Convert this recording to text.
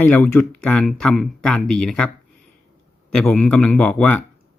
เราหยุดการทำการดีนะครับ แต่ผมกำลังบอกว่า